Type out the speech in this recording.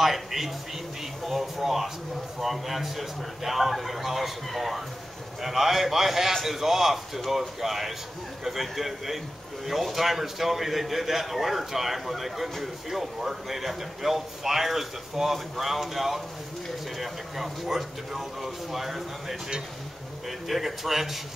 Pipe 8 feet deep below frost from that cistern down to their house and barn. And my hat is off to those guys, because the old timers tell me they did that in the wintertime when they couldn't do the field work, and they'd have to build fires to thaw the ground out. Because they'd have to cut wood to build those fires, and then they'd dig a trench.